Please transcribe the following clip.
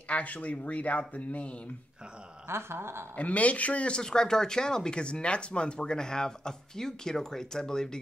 Actually read out the name. Aha. And make sure you're subscribed to our channel because next month we're going to have a few KidoCrates, I believe, to